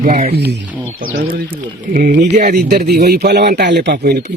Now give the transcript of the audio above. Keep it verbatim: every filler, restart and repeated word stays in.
ఇదే అది ఇద్దరిది. ఇగో ఈ పొలం అంతా వాళ్ళే పాపం. వెళ్ళిపోయింది.